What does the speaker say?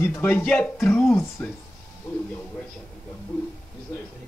Не твоя трусость. Был я у врача, когда был. Не знаю, что.